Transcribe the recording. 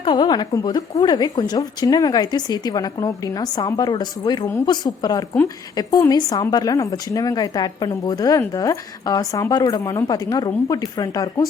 வெண்டைக்காவை வணக்கும் போது கூடவே கொஞ்சம் சின்ன வெங்காயத்தையும் சேர்த்து வணக்கணும் அப்படின்னா சாம்பாரோட சுவை ரொம்ப சூப்பராக இருக்கும். எப்போவுமே சாம்பாரில் நம்ம சின்ன வெங்காயத்தை ஆட் பண்ணும்போது அந்த சாம்பாரோட மனம் பார்த்திங்கன்னா ரொம்ப டிஃப்ரெண்ட்டாக இருக்கும்.